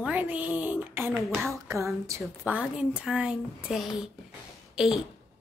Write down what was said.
Morning and welcome to Vlogging Time Day 8.